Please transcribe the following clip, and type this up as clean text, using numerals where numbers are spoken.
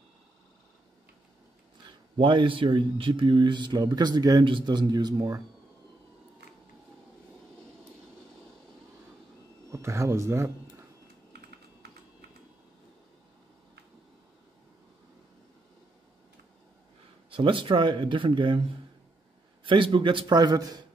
Why is your GPU usage low? Because the game just doesn't use more. What the hell is that? So let's try a different game. Facebook, that's private.